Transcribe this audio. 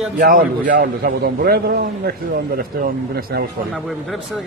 Για όλους, για όλους, από τον Πρόεδρο μέχρι τον τελευταίο που είναι στην αποστολή. Να μου επιτρέψετε.